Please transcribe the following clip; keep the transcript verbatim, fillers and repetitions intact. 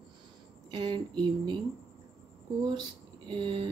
and evening. Coarse uh,